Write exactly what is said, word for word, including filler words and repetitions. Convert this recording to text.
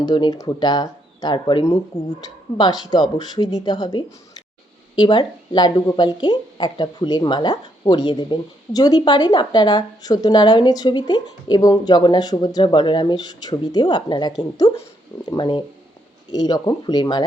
চন্দনের ফোঁটা, তারপরে মুকুট, বাঁশি তো অবশ্যই দিতে হবে। এবার লাড্ডু গোপালকে একটা ফুলের মালা পরিয়ে দেবেন। যদি পারেন আপনারা সত্যনারায়ণের ছবিতে এবং জগন্নাথ সুভদ্রা বলরামের ছবিতেও আপনারা কিন্তু মানে এই রকম ফুলের মালা।